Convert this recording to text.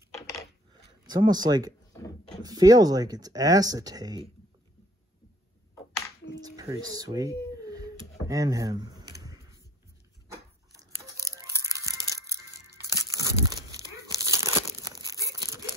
It's almost like, feels like it's acetate. It's pretty sweet. And him.